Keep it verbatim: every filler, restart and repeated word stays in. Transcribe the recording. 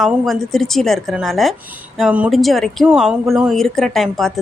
அவங்க வந்து திருச்சியில் இருக்கிறனால முடிஞ்ச வரைக்கும் அவங்களும் இருக்கிற டைம் பார்த்து.